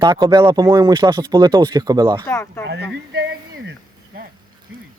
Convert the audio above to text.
Та кобила, по-моєму, йшла щось по литовських кобилах. Так. Але він йде як німець. Так, чуєш?